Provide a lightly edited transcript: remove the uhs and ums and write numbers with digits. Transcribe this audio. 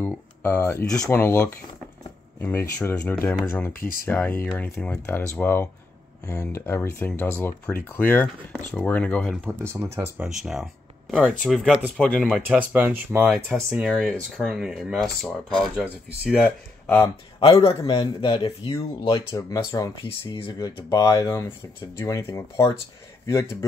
You just want to look and make sure there's no damage on the PCIe or anything like that as well. And everything does look pretty clear. So we're going to go ahead and put this on the test bench now. All right, so we've got this plugged into my test bench. My testing area is currently a mess, so I apologize if you see that. I would recommend that if you like to mess around with PCs, if you like to buy them, if you like to do anything with parts, if you like to build